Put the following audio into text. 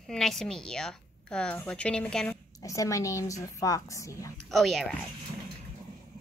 Nice to meet you. What's your name again? I said my name's Foxy. Oh, yeah, right.